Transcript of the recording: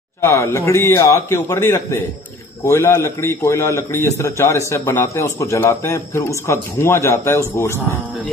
अच्छा, लकड़ी आग के ऊपर नहीं रखते, कोयला लकड़ी कोयला लकड़ी इस तरह 4 स्टेप बनाते हैं, उसको जलाते हैं, फिर उसका धुआं जाता है उस गोश्त में।